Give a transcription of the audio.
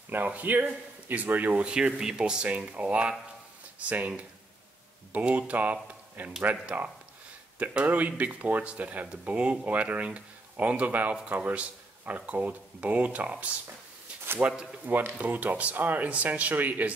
Now here is where you will hear people saying a lot, saying blue top and red top. The early Bigports that have the blue lettering on the valve covers are called blue tops. What blue tops are essentially is